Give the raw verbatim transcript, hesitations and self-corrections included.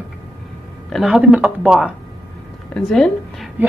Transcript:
لأن هذه من أطباعه. زين.